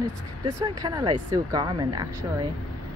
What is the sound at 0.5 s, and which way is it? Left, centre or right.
Speech, centre.